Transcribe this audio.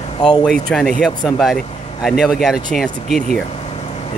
Always trying to help somebody. I never got a chance to get here.